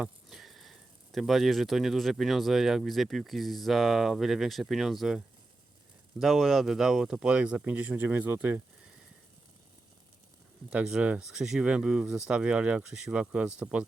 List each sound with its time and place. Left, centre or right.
0.0 s speech: centre; by 8.6 s right
10.7 s speech: centre